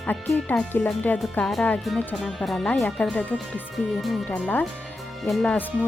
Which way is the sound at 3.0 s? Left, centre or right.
Left.